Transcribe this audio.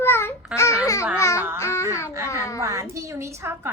อาหารหวานเหรอ อาหารหวาน อาหารหวานที่ยูนิชอบก่อน